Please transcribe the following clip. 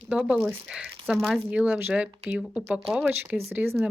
Сподобалось, сама з'їла вже пів упаковочки з різними.